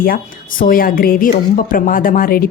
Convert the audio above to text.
Soya gravy ரொம்ப பிரமாதமாக ready.